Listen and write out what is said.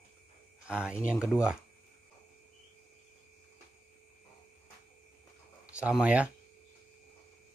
Nah, ini yang kedua. Sama ya.